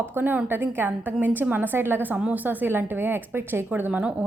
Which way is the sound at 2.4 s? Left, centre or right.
Right.